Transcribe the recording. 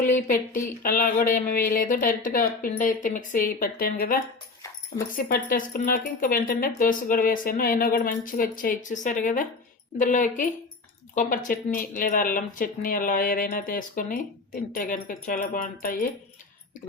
పెట్టి అలా కూడా ఏమి వేయలేదు, డైరెక్ట్గా పిండి అయితే మిక్సీ పట్టాను కదా. మిక్సీ పట్టేసుకున్నాక ఇంకా వెంటనే దోశ కూడా వేసాను. అయినా కూడా మంచిగా వచ్చాయి, చూసారు కదా. ఇందులోకి కొబ్బరి చట్నీ లేదా అల్లం చట్నీ అలా ఏదైనా చేసుకొని తింటే కనుక చాలా బాగుంటాయి.